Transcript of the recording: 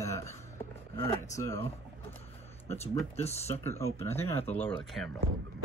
Alright, so let's rip this sucker open. I think I have to lower the camera a little bit more.